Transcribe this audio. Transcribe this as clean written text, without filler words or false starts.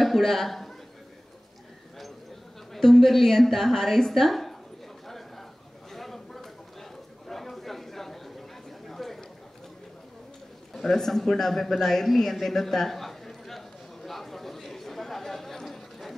ಕೂಡ ತುಂಬಿರ್ಲಿ ಅಂತ ಹಾರೈಸ್ತಾ, ಅವರ ಸಂಪೂರ್ಣ ಬೆಂಬಲ ಇರಲಿ ಎಂದೆನ್ನುತ್ತಾ.